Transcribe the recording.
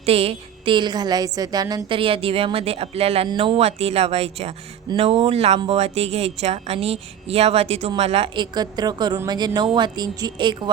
ते तेल घालायचं. त्यानंतर या दिव्यामध्ये आपल्याला 9 वाती लावायच्या, 9 लांब वाती घ्यायच्या आणि या वाती तुम्हाला एकत्र करून म्हणजे 9 वातींची एक.